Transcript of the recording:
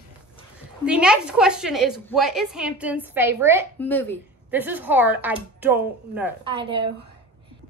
The next question is, what is Hampton's favorite movie? This is hard. I don't know. I know.